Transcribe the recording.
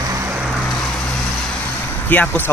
ये आपको।